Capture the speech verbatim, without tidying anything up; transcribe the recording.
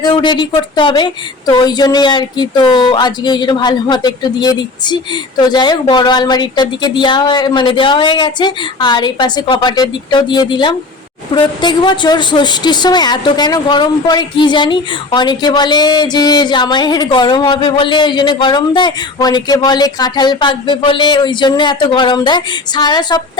Ready করতে হবে, তো ওই জন্যই আর কি। তো আজকে ওই জন্য ভালো মতো একটু দিয়ে দিচ্ছি। তো যাই হোক, বড় আলমারিটার দিকে দেওয়া হয়ে মানে দেওয়া হয়ে গেছে, আর এই পাশে কপাটের দিকটাও দিয়ে দিলাম। প্রত্যেক বছর ষষ্ঠীর সময় এত কেন গরম পড়ে কি জানি। অনেকে বলে যে জামাইয়ের গরম হবে বলে ওই জন্য গরম দেয়, অনেকে বলে কাঁঠাল পাকবে বলে ওই জন্য এত গরম দেয়। সারা সপ্তাহ।